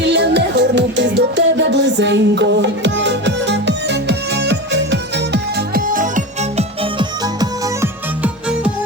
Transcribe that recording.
Не горнутись до тебе близенько.